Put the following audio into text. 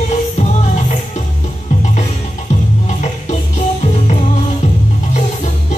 They can't be bought. Just.